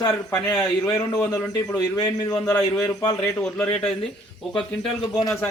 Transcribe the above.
2200 ఉంటే ఇప్పుడు 2820 రూపాయలు రేటు వడ్ల రేటు అయింది. ఒక క్వింటల్కి బోనస్.